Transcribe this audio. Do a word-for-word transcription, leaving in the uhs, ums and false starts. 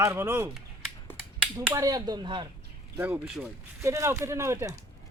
আর বলো। দুপারে একদম ধার। দেখো বিষয়। কেটে নাও, কেটে নাও এটা।